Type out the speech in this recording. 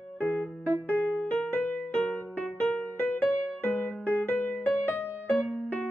(no speech)